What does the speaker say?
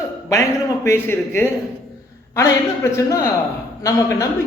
பயங்கரமாக பேசியிருக்கு. ஆனால் என்ன பிரச்சனைனா, நமக்கு நம்பிக்கை.